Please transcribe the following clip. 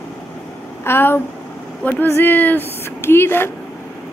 What was his key then?